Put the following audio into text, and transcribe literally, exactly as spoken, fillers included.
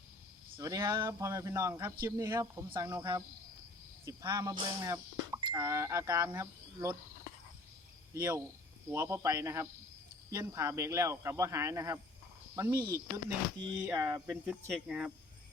สวัสดีครับพ่อแม่พี่น้องครับคลิปนี้ครับผมสังโนครับ สิบผ้ามาเบิ้งนะครับอาอาการครับรถ เลี้ยวหัวพอไปนะครับ เปลี่ยนผ่าเบรกแล้วกับว่าหายนะครับ มันมีอีกจุดหนึ่งที่อ่าเป็นจุดเช็คนะครับ